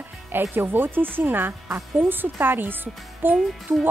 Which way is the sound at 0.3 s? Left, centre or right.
Right.